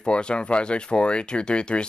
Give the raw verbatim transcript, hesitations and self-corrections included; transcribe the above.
Four seven five six four eight two three three.